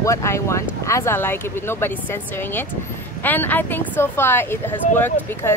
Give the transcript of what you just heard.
What I want, as I like it, with nobody censoring it. And I think so far it has worked because